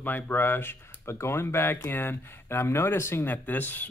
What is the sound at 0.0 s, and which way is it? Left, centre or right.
Speech, left.